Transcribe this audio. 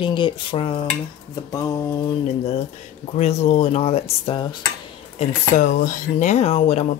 It from the bone and the gristle and all that stuff. And so now what I'm